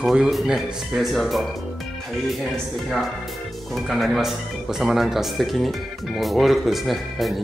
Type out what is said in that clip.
こういうね、スペースがあると大変素敵な空間になります。お子様なんか素敵に、もう大喜びですね。はい。